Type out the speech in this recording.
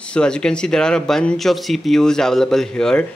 So as you can see, there are a bunch of CPUs available here.